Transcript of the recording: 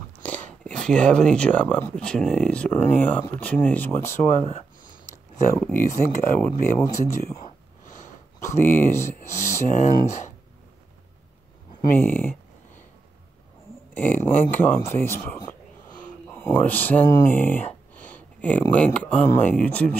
If you have any job opportunities or any opportunities whatsoever that you think I would be able to do, please send me a link on Facebook or send me a link on my YouTube.